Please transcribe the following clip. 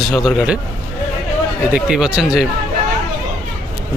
সদরঘাটে। এই দেখতেই পাচ্ছেন যে।